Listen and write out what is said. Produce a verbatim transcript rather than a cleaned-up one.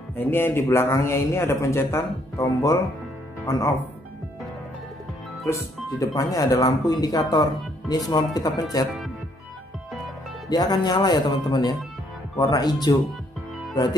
Nah, ini yang di belakangnya ini ada pencetan tombol on off. Terus di depannya ada lampu indikator. Ini semua kita pencet, dia akan nyala ya teman-teman ya, warna hijau. Berarti